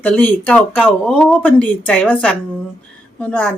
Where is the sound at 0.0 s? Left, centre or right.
Centre.